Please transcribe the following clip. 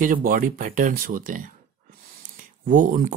जो body patterns होते हैं वो उनको।